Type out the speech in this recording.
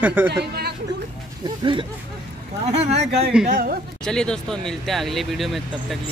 खाना ना खाएगा। चलिए दोस्तों मिलते हैं अगले वीडियो में, तब तक।